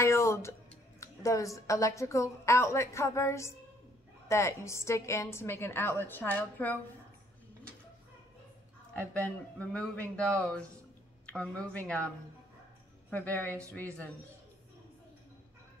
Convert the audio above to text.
Those electrical outlet covers that you stick in to make an outlet childproof. I've been removing those or moving them for various reasons.